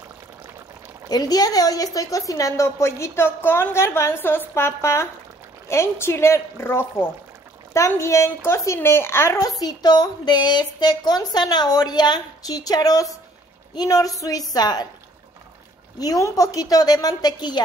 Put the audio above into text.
El día de hoy estoy cocinando pollito con garbanzos, papa en chile rojo. También cociné arrocito de este con zanahoria, chícharos y Knorr Suiza y un poquito de mantequilla.